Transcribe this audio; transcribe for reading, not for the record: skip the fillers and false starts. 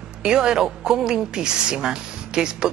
Io ero convintissima che